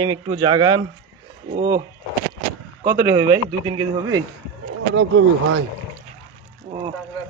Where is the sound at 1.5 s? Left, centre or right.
Right.